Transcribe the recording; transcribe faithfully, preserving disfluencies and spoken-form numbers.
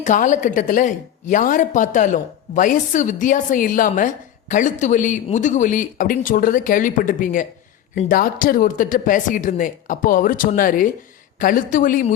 காலகட்டத்தில் யாரை பார்த்தாலும் வயசு வித்தியாசம் இல்லாமல் கழுத்து வலி, முதுகு வலி அப்படின்னு சொல்கிறத கேள்விப்பட்டிருப்பீங்க. டாக்டர் ஒருத்தர்கிட்ட பேசிக்கிட்டு இருந்தேன். அப்போது அவர் சொன்னார், கழுத்து வலி.